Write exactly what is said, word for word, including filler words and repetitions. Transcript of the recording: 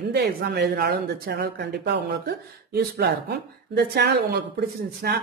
எந்த எக்ஸாம் எழுதினாலும் இந்த சேனல் கண்டிப்பாக உங்களுக்கு யூஸ்ஃபுல்லாக இருக்கும். இந்த சேனல் உங்களுக்கு பிடிச்சிருந்துச்சுன்னா.